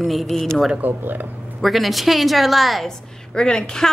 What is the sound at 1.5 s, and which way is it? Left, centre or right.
A woman's voice, centre.